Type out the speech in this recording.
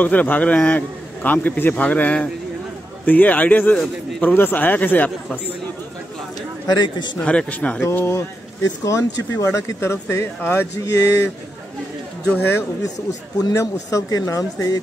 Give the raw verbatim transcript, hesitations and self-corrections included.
तरह भाग रहे हैं, काम के पीछे भाग रहे हैं, तो ये आइडिया से प्रभुदास आया कैसे आपके पास? हरे कृष्णा। हरे कृष्णा, हरे। तो इस्कॉन चिपीवाड़ा की तरफ से आज ये जो है इस उस पुण्यम उत्सव के नाम से एक।